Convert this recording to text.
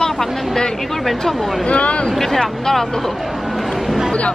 봤는데 이걸 맨 처음 먹어요. 이게 제일 안 달아서. 뭐냐?